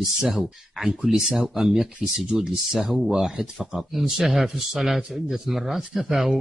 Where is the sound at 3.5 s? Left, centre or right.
Centre.